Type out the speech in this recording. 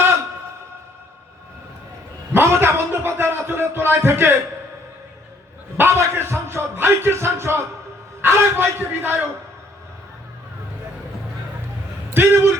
মমতা বন্দ্যোপাধ্যায়ের আঁচলের তলায় থেকে বাবাকে সাংসদ, ভাইকে সাংসদ, আরেক ভাইকে বিধায়ক, তৃণমূল।